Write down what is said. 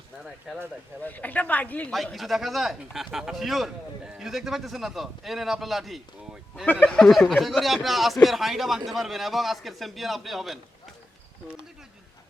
একটা বাইক। ভাই, কিছু দেখা যায়? শিওর? কিছু দেখতে পাইতেছেন না তো? এই নেন আপনার লাঠি। এই নেন। আশা করি আপনি আজকের হাঁড়িটা ভাঙতে পারবেন এবং আজকের চ্যাম্পিয়ন আপনি হবেন।